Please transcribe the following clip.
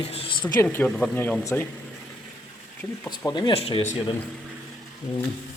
Studzienki odwadniającej, czyli pod spodem jeszcze jest jeden.